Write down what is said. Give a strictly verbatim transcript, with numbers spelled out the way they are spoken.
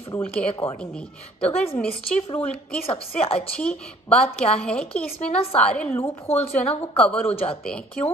Rule के accordingly. तो guys, mischief rule की सबसे अच्छी बात क्या है कि इसमें ना सारे लूप होल्स जो है ना वो कवर हो जाते हैं। क्यों?